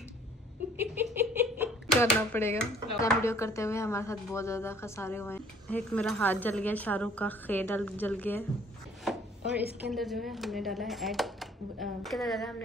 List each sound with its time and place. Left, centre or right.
0.7 s a sound: centre
2.0 s speech: centre
9.1 s chopping: centre
9.4 s a woman's voice: right
9.8 s speech: centre